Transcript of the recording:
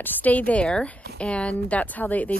Stay there, and that's how they